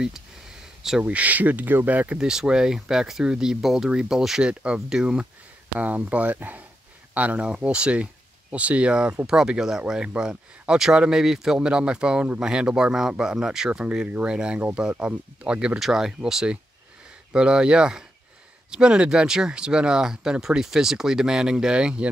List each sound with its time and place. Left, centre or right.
1.0 s speech: right
2.1 s speech: centre
4.4 s speech: centre
5.8 s speech: right
15.8 s speech: centre